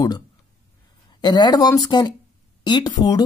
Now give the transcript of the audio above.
A red worms can eat food.